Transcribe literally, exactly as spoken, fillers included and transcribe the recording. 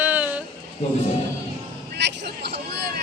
Dua bisa. Lagi power.